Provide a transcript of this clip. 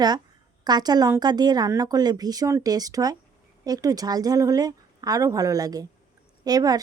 কাঁচা লঙ্কা দিয়ে রান্না করলে ভীষণ টেস্ট হয়, একটু ঝাল ঝাল হলে আরও ভালো লাগে। এবার।